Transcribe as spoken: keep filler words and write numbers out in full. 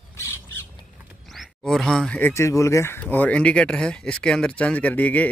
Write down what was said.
और हाँ, एक चीज़ भूल गया, और इंडिकेटर है इसके अंदर चेंज कर दिए गए।